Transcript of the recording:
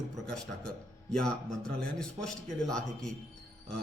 प्रकाश टाकत या मंत्रालयाने स्पष्ट केलेलं आहे की.